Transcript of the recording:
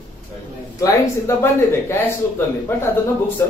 Clients ಇಂದ ಬಂದಿದೆ cash ರೂಪದಲ್ಲಿ, ಬಟ್ ಅದನ್ನ ಬುಕ್ಸ್.